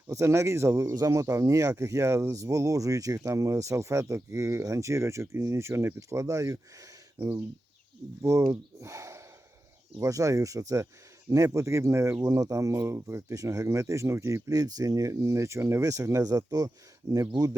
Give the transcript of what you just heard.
Оце нарізав, замотав, ніяких я зволожуючих там салфеток, ганчірочок нічого не підкладаю, бо вважаю, що це не потрібне, воно там практично герметично в тій плівці, нічого не висохне, зато не буде.